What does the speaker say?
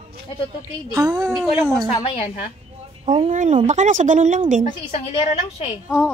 Ito, 2 KD. Ah. Hindi ko alam kung kasama yan, ha? Oo nga, no. Baka nasa ganun lang din. Kasi isang hilera lang siya eh. Oo.